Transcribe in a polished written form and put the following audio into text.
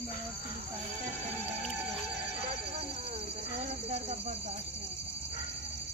दर्द अब बर्दाश्त नहीं होता।